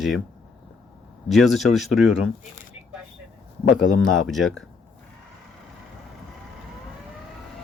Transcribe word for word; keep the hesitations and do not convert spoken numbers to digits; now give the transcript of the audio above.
Cihazı çalıştırıyorum. Bakalım ne yapacak.